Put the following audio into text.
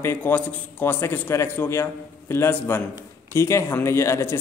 पे cosec square x हो गया प्लस 1, ठीक है। हमने ये LHS।